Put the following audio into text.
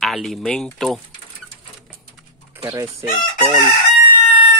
Alimento crecedor.